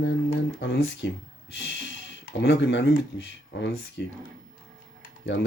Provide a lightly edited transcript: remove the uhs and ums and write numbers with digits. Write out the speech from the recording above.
Ananı sikeyim. Şşş. Amına koyayım, mermim bitmiş. Ananı sikeyim. Yandık.